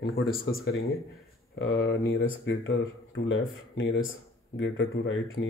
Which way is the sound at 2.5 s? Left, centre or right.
Left.